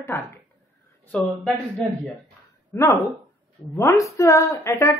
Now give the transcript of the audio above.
Target. So that is done here. Now once the attacker